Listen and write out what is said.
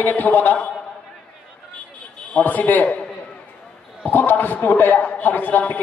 Thubana और सीधे okon taki sutu butaya Harisram.